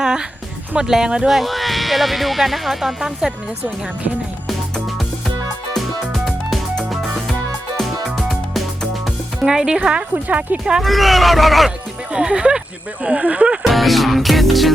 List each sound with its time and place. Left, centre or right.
0.0 s music: centre
0.8 s speech: centre
1.3 s speech: centre
6.1 s music: centre
7.8 s music: centre
10.2 s speech: right
10.6 s speech: centre
10.8 s speech: centre
12.1 s speech: centre
13.7 s music: centre